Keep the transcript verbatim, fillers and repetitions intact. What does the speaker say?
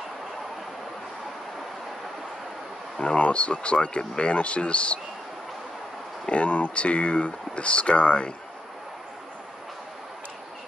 It almost looks like it vanishes into the sky.